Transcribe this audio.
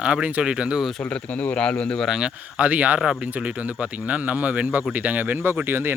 அப்படின்னு சொல்லிட்டு வந்து சொல்கிறதுக்கு வந்து ஒரு ஆள் வந்து வராங்க. அது யாரா அப்படின்னு சொல்லிட்டு வந்து பார்த்தீங்கன்னா நம்ம வெண்பாக்குட்டி தாங்க. வெண்பாக்குட்டி வந்து.